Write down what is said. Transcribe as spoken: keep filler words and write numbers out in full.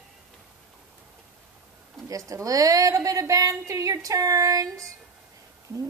Just a little bit of bend through your turns.